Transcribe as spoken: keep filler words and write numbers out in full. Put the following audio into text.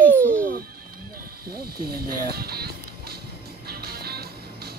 Something in there.